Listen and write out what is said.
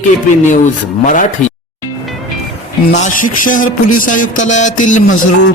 KP news Marathi. Nashik शहर police आयुक्तालयातील Mhasrul.